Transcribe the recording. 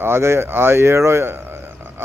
ആകെ ആ ഏഴോ.